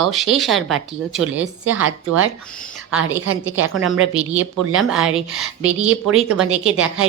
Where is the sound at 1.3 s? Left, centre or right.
Right.